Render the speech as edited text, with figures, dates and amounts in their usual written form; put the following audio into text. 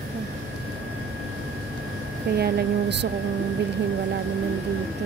Kaya lang yung gusto kong bilhin, wala naman dito.